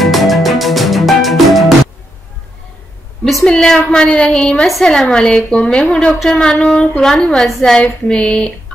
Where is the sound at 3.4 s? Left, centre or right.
Centre.